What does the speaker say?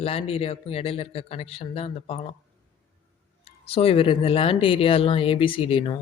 Land ஏரியாவுக்கும் இடையில இருக்க connection தான் அந்த பாலம். ஸோ இவர் இந்த லேண்ட் ஏரியாலாம் ஏபிசிடினும்.